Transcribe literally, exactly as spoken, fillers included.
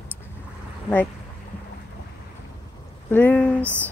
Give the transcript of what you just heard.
Like blues.